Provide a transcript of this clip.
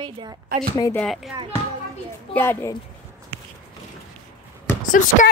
Made that. I just made that. Yeah, I did. Subscribe.